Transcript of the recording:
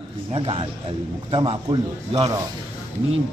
لنجعل المجتمع كله يرى مين.